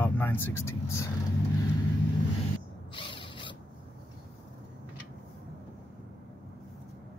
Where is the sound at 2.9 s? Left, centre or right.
Left.